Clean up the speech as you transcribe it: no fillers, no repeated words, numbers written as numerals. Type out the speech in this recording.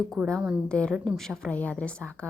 ಕೂಡ ಒಂದೆರಡು ನಿಮಿಷ ಫ್ರೈ ಆದರೆ ಸಾಕು.